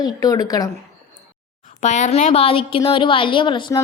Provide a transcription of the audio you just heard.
ഇട്ട് കൊടുക്കണം. പയറിനെ ബാധിക്കുന്ന ഒരു വലിയ പ്രശ്നം.